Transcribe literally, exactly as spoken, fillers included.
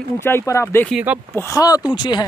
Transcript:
ऊंचाई पर आप देखिएगा बहुत ऊंचे हैं।